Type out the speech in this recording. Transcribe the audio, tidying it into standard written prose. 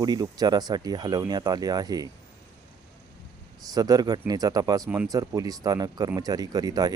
पुढील उपचारासाठी हलवण्यात आले आहे. सदर घटनेचा तपास मंचर पोलीस स्थानक कर्मचारी करीत आहेत.